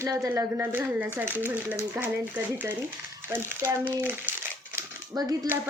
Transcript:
होत्या लग्नात घालण्यासाठी, म्हटलं मी घालेन कधीतरी, पण त्या मी बघितल्या.